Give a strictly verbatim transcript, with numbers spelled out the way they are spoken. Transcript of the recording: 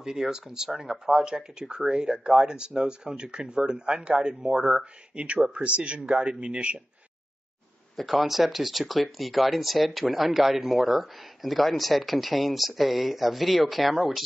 Videos concerning a project to create a guidance nosecone to convert an unguided mortar into a precision-guided munition. The concept is to clip the guidance head to an unguided mortar, and the guidance head contains a, a video camera, which is